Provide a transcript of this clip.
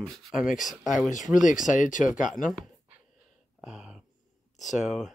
I was really excited to have gotten them. So.